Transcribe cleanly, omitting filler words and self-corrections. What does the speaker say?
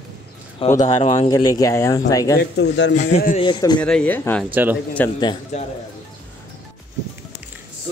उधार मांग के लेके आए हम साइकिल। एक तो उधार मांगा है, एक तो मेरा ही है। हाँ चलो चलते हैं। जा रहे हैं अभी।